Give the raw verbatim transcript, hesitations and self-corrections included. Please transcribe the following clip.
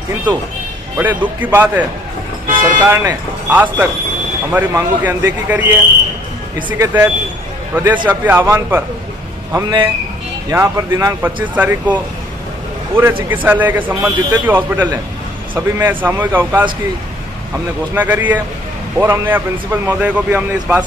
किंतु बड़े दुख की बात है कि सरकार ने आज तक हमारी मांगों की अनदेखी करी है। इसी के तहत प्रदेशव्यापी आह्वान पर हमने यहाँ पर दिनांक पच्चीस तारीख को पूरे चिकित्सालय के संबंध जितने भी हॉस्पिटल हैं सभी में सामूहिक अवकाश की हमने घोषणा करी है और हमने प्रिंसिपल महोदय को भी हमने इस बात।